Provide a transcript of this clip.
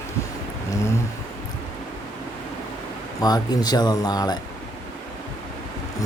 ബാക്കി ഇൻഷാ അല്ലാഹ് നാളെ.